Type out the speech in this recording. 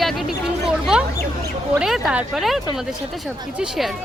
আগে টিফিন করব, করে তারপরে তোমাদের সাথে সব কিছু শেয়ার।